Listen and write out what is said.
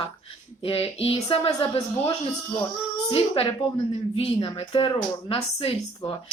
І саме за безбожництво світ переповнений війнами, терор, насильство.